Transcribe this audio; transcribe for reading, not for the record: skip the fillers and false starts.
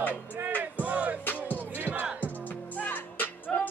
3, 2, 1, rima!